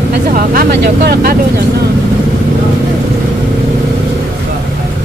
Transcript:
Anh sẽ họ cá mà cho có là cá đuôi nhỏ nó.